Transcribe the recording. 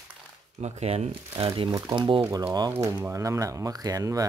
Mắc khén thì một combo của nó gồm 5 lạng mắc khén và.